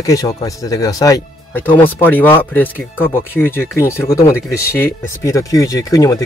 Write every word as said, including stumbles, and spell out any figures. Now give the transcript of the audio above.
け紹介させてください。はい、トーマス・パリはプレースキックカーブをきゅうじゅうきゅうにすることもできるし、スピードきゅうじゅうきゅうにもで